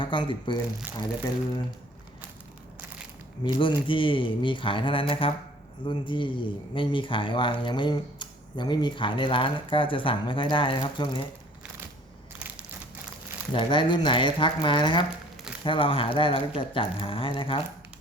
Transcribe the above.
กล้องติดปืนอาจจะเป็น มีรุ่นที่มีขายเท่านั้นนะครับ รุ่นที่ไม่มีขายวางยังไม่มีขายในร้านก็จะสั่งไม่ค่อยได้นะครับ ช่วงนี้ อยากได้รุ่นไหนทักมานะครับ ถ้าเราหาได้เราก็จะจัดหาให้นะครับ